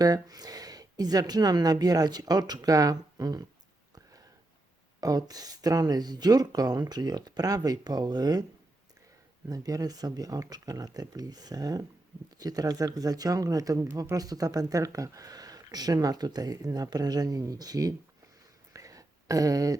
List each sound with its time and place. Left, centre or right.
0.0 s speech: right
4.9 s speech: right
9.5 s speech: right
18.7 s a sound: right